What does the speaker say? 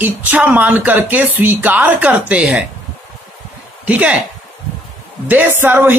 इच्छा मान करके स्वीकार करते हैं। ठीक है, They serve।